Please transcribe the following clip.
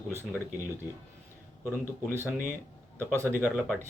पोलिसांकडे केलेली होती, परंतु पोलिसांनी तपास अधिकाऱ्याला पाठीशी.